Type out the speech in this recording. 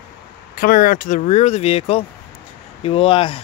Coming around to the rear of the vehicle, you will